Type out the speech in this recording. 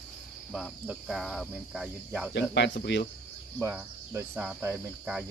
បាទដឹកការមានការយឺតយ៉ាវ អញ្ចឹង80រៀល បាទដោយសារតែមានការ។